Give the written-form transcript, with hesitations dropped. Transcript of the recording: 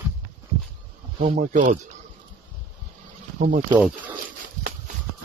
Oh my God. Oh my God.